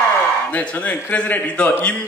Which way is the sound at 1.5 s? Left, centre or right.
Centre.